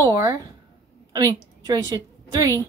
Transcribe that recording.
Generation 3.